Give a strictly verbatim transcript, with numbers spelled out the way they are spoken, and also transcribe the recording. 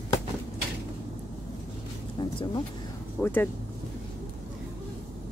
هانتوما وتد.